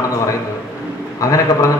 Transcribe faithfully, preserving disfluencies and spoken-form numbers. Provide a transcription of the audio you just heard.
പറയുന്നത്. അങ്ങനെയൊക്കെ പറഞ്ഞ.